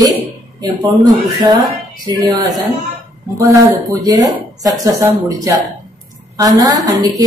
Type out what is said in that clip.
என் பொண்ணு உஷா ஸ்ரீனிவாசன் 9வது பூஜையை சக்சஸா முடிச்சா. ஆனா அன்னைக்கு.